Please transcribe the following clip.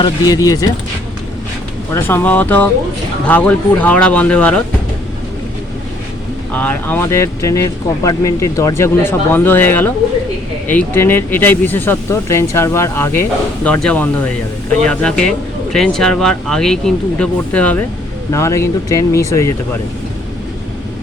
দিয়ে দিয়েছে। ওটা সম্ভবত ভাগলপুর হাওড়া বন্দে ভারত। আর আমাদের ট্রেনের কম্পার্টমেন্টের দরজাগুলো সব বন্ধ হয়ে গেল। এই ট্রেনের এটাই বিশেষত্ব, ট্রেন ছাড়বার আগে দরজা বন্ধ হয়ে যাবে। কাজে আপনাকে ট্রেন ছাড়বার আগেই কিন্তু উঠে পড়তে হবে, নাহলে কিন্তু ট্রেন মিস হয়ে যেতে পারে।